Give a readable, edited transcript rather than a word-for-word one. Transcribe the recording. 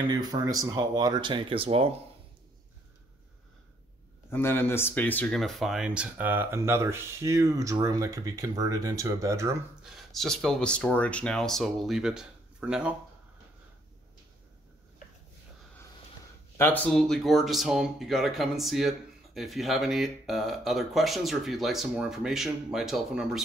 New furnace and hot water tank as well. And then in this space, you're going to find another huge room that could be converted into a bedroom. It's just filled with storage now, so we'll leave it for now. Absolutely gorgeous home. You got to come and see it. If you have any other questions or if you'd like some more information, my telephone number is